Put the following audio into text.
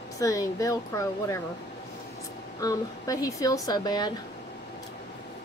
thing, Velcro, whatever. But he feels so bad.